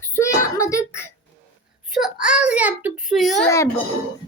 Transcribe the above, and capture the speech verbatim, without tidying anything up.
Su yapmadık. Su az yaptık suyu. Su bu.